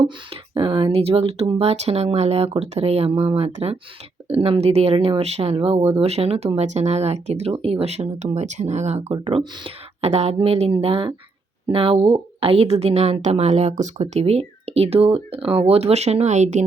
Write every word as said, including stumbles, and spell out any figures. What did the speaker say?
ನಿಜವಾಗ್ಲೂ ತುಂಬ ಚೆನ್ನಾಗಿ ಮಾಲೆ ಹಾಕ್ಕೊಡ್ತಾರೆ ಈ ಅಮ್ಮ ಮಾತ್ರ. ನಮ್ದು ಇದು ಎರಡನೇ ವರ್ಷ ಅಲ್ವಾ, ಹೋದ ವರ್ಷವೂ ತುಂಬ ಚೆನ್ನಾಗಿ ಹಾಕಿದ್ರು, ಈ ವರ್ಷವೂ ತುಂಬ ಚೆನ್ನಾಗಿ ಹಾಕ್ಕೊಟ್ರು. ಅದಾದಮೇಲಿಂದ ನಾವು ಐದು ದಿನ ಅಂತ ಮಾಲೆ ಹಾಕಿಸ್ಕೊತೀವಿ. ಇದು ಹೋದ ವರ್ಷವೂ ಐದು ದಿನ.